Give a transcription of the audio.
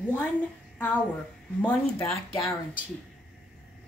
1 hour money back guarantee.